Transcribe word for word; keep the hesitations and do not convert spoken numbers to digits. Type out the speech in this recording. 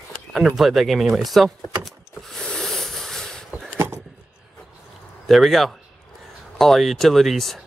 I never played that game anyway, so there we go. All our utilities.